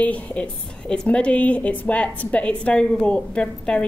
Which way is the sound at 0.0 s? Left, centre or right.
Centre.